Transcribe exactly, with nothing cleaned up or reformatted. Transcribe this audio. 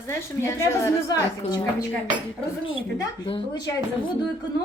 Знаешь, у меня Не треба Анжела змивати. рассказывала. Чекай, чекай. Розумієте, да? Да. Получається, воду економити.